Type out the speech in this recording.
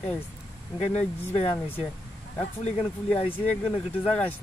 Guys, ओंखायनो गिबाय आं एसे। दा खुलिगोन खुलिया एसे गोनो गोथो जागासिनो।